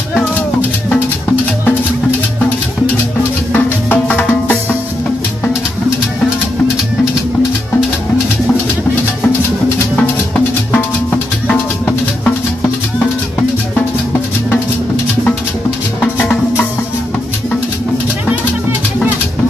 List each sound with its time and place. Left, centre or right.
0.1 s music: centre
3.5 s music: left
10.7 s music: left
16.2 s music: left